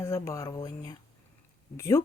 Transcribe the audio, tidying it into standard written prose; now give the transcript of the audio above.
Забарвлення. Дзьоб.